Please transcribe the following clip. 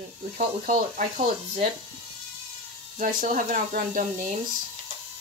I call it Zip, because I still haven't outgrown dumb names.